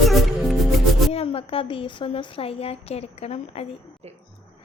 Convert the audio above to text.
ഇനി നമുക്ക് ആ ബീഫൊന്ന് ഫ്രൈ ആക്കി എടുക്കണം. അത്.